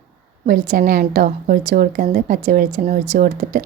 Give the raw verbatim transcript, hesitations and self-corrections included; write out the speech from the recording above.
വെളിച്ചെണ്ണയാണ് കേട്ടോ ഒഴിച്ച് കൊടുക്കുന്നത്. പച്ച വെളിച്ചെണ്ണ ഒഴിച്ച് കൊടുത്തിട്ട്.